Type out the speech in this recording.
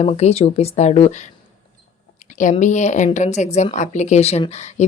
చూపిస్తాడు. MBA entrance exam application.